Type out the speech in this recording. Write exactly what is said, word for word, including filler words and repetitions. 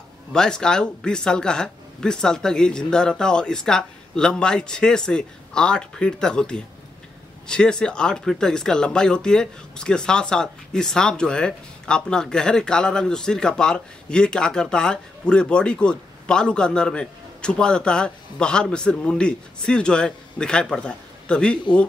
वयस्क आयु बीस साल का है, बीस साल तक ये जिंदा रहता है और इसका लंबाई छः से आठ फीट तक होती है। छः से आठ फीट तक इसका लंबाई होती है। उसके साथ साथ ये सांप जो है अपना गहरे काला रंग जो सिर का पार, ये क्या करता है, पूरे बॉडी को पालू का अंदर में छुपा देता है, बाहर में सिर्फ मुंडी सिर जो है दिखाई पड़ता है, तभी वो।